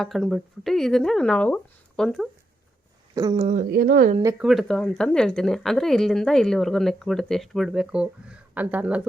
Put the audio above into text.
ಹಾಕೊಂಡು ಬಿಟ್ಬಿಟ್ಟು ಇದನ್ನು ನಾವು ಒಂದು ಏನು ನೆಕ್ ಬಿಡ್ತು ಅಂತಂದು ಹೇಳ್ತೀನಿ. ಅಂದರೆ ಇಲ್ಲಿಂದ ಇಲ್ಲಿವರೆಗೂ ನೆಕ್ ಬಿಡುತ್ತೆ, ಎಷ್ಟು ಬಿಡಬೇಕು ಅಂತ ಅನ್ನೋದು.